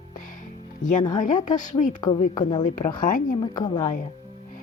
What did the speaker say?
Янголята швидко виконали прохання Миколая.